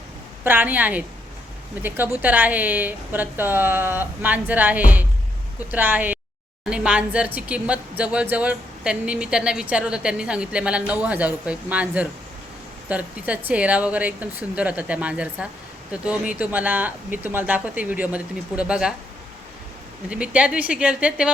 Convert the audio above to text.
प्राणी आहेत, म्हणजे कबूतर आहे, परत मांजर आहे, कुत्रा आहे. आणि मांजरची किंमत जवळजवळ त्यांनी, मी त्यांना विचारलं होतं, त्यांनी सांगितले मला 9,000 रुपये मांजर. तर तिचा चेहरा वगैरे एकदम सुंदर होता त्या मांजरचा. तर तो मी तुम्हाला दाखवते व्हिडिओमध्ये, तुम्ही पुढं बघा. म्हणजे मी त्या दिवशी गेलते तेव्हा.